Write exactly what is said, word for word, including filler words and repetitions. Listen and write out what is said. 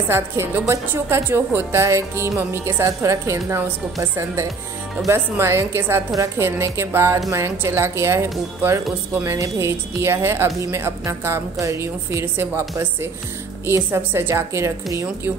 साथ खेलो। बच्चों का जो होता है कि मम्मी के साथ थोड़ा खेलना उसको पसंद है, तो बस मयंक के साथ थोड़ा खेलने के बाद मयंक चला गया है ऊपर, उसको मैंने भेज दिया है। अभी मैं अपना काम कर रही हूँ, फिर से वापस से ये सब सजा के रख रही हूँ, क्यों।